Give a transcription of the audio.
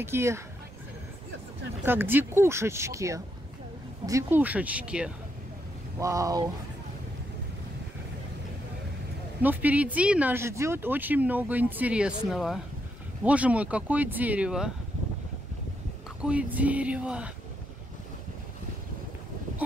Такие, как дикушечки. Дикушечки. Вау. Но впереди нас ждет очень много интересного. Боже мой, какое дерево. Какое дерево.